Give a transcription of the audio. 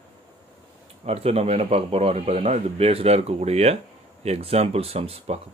அடுத்து நம்ம என்ன பார்க்க போகிறோம் அப்படின்னு பார்த்தீங்கன்னா, இது பேஸ்டாக இருக்கக்கூடிய எக்ஸாம்பிள் சம்ஸ் பார்க்க.